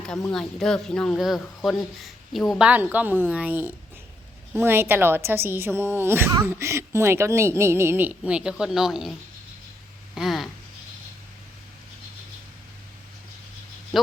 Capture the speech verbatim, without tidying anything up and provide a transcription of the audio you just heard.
ก็เมื่อยอยู่เด้อพี่น้องเด้อคนอยู่บ้านก็เมื่อย เมื่อยตลอดยี่สิบสี่ชั่วโมง เมื่อยกับนี่นี่นี่นี่เมื่อยกับคนน้อย อ่า